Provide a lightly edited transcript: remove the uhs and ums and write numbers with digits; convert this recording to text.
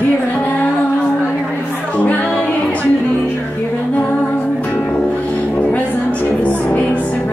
Here and now, trying to be here and now, present in the space.